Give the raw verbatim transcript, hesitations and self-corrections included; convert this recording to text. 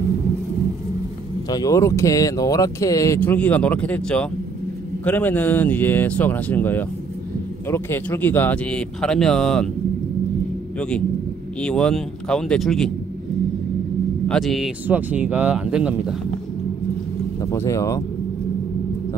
자, 요렇게 노랗게 줄기가 노랗게 됐죠. 그러면은 이제 수확을 하시는 거예요. 요렇게 줄기가 아직 파라면 여기 이 원 가운데 줄기 아직 수확 시기가 안 된 겁니다. 자, 보세요. 자,